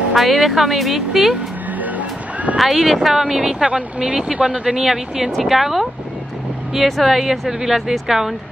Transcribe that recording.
Ahí he dejado mi bici. Ahí dejaba mi bici cuando tenía bici en Chicago. Y eso de ahí es el Village Discount.